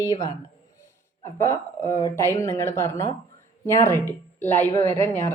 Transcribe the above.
ലീവാണ്. അപ്പോൾ ടൈം നിങ്ങൾ പറഞ്ഞോ, ഞാൻ റെഡി. ലൈവ് വരെ ഞാൻ.